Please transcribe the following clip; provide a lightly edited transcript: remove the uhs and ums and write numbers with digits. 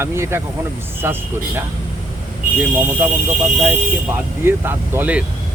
আমি এটা কখনো বিশ্বাস করি না যে মমতা বন্দ্যোপাধ্যায়কে বাদ দিয়ে তার দলের।